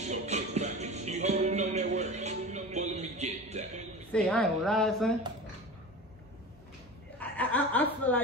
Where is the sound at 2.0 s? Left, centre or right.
Right.